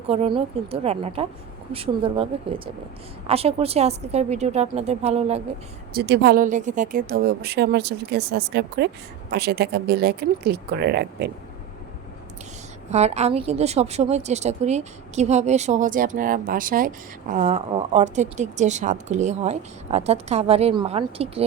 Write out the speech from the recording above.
উপকরণও কিন্তু রান্নাটা খুব সুন্দরভাবে হয়ে যাবে। আশা করছি আজকের ভিডিওটা আপনাদের ভালো লাগবে। যদি ভালো লেগে থাকে তবে অবশ্যই আমার চ্যানেলকে সাবস্ক্রাইব করে পাশে থাকা bell icon click করে রাখবেন। আর আমি কিন্তু সবসময় চেষ্টা করি কিভাবে সহজে আপনারা বাসায় অথেন্টিক যে স্বাদগুলি হয়, অর্থাৎ খাবারের মান ঠিক।